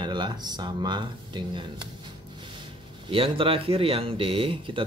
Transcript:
Adalah sama dengan. Yang terakhir yang D, kita